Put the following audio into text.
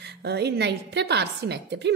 Il nail prepare si mette prima.